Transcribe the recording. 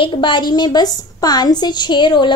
एक बारी में बस 5 से 6 रोल।